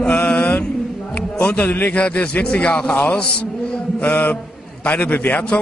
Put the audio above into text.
Und natürlich, das wirkt sich auch aus bei der Bewertung.